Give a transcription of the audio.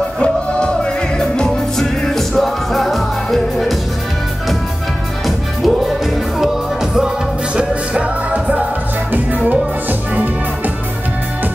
Głowy mu przyszła być. Młodym chłopcom przeszkadzać miłości.